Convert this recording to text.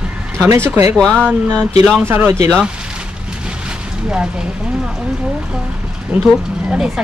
Hôm nay sức khỏe của chị Loan sao rồi chị Loan? Giờ chị cũng uống thuốc thôi. Uống thuốc. Có đi.